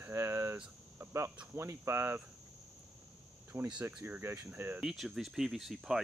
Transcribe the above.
Has about 25, 26 irrigation heads. Each of these PVC pipes.